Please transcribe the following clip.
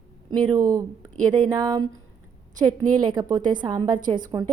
మీరు ఏదైనా చట్నీ లేకపోతే సాంబార్ చేసుకుంటే.